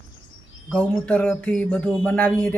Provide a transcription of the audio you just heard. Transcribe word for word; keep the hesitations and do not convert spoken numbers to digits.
ગૌમૂત્રથી બધું બનાવી.